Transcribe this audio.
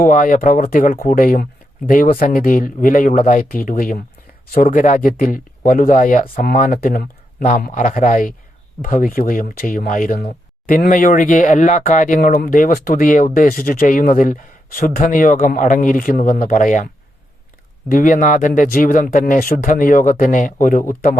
ലഘുവായ പ്രവൃത്തികൾ കൂടെയും ദൈവസന്നിധിയിൽ വിലയുള്ളതായി തീരുകയും സ്വർഗരാജ്യത്തിൽ വലുതായ സമ്മാനത്തിനും നാം അർഹരായി ഭവിക്കുകയും ചെയ്യുമായിരുന്നു. തിന്മയൊഴികെ എല്ലാ കാര്യങ്ങളും ദൈവസ്തുതിയെ ഉദ്ദേശിച്ച് ചെയ്യുന്നതിൽ ശുദ്ധനിയോഗം അടങ്ങിയിരിക്കുന്നുവെന്ന് പറയാം. ദിവ്യനാഥന്റെ ജീവിതം തന്നെ ശുദ്ധനിയോഗത്തിന് ഒരു ഉത്തമ